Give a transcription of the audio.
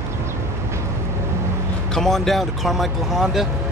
Come on down to Carmichael Honda.